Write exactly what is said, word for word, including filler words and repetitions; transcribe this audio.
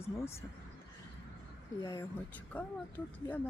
З носа. Я його чекала тут, я.